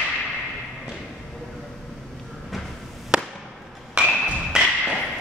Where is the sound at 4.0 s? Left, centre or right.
Centre.